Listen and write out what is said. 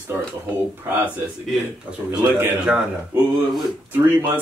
Start the whole process again. Yeah. That's what we said look at him. John. What, 3 months.